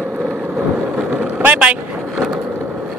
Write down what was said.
Bye-bye.